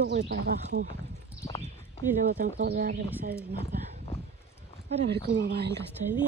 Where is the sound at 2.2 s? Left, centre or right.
Right.